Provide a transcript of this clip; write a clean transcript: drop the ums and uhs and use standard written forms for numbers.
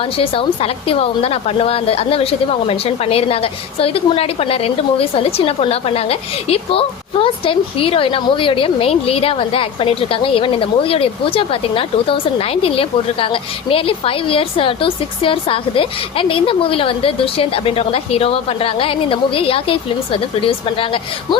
கான்ஷியஸாகவும் செலக்டிவாகவும் தான் நான் பண்ணுவேன். அந்த அந்த விஷயத்தையும் அவங்க மென்ஷன் பண்ணியிருந்தாங்க. ஸோ இதுக்கு முன்னாடி பண்ண ரெண்டு மூவிஸ் வந்து சின்ன பொண்ணாக பண்ணாங்க. இப்போ ஃபர்ஸ்ட் டைம் ஹீரோயினா மூவியோடைய மெயின் லீடாக வந்து ஆக்ட் பண்ணிட்டு இருக்காங்க. ஈவன் இந்த மூவியோடைய பூஜா பார்த்தீங்கன்னா 2019லேயே போட்டிருக்காங்க. Nearly 5 years to 6 years ஆகுது. அண்ட் இந்த மூவில வந்து துஷ்யந்த் அப்படின்றவங்க தான் ஹீரோவாக பண்றாங்க. அண்ட் இந்த மூவியை யாகே ஃபிலிம்ஸ் வந்து ப்ரொடியூஸ் பண்றாங்க.